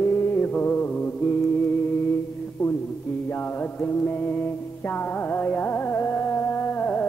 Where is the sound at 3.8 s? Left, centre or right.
Left.